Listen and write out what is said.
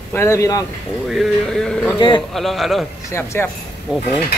มาเลยพี่น้อง โอ้ย โอเค อร่อย อร่อย แซ่บ แซ่บ โอ้โห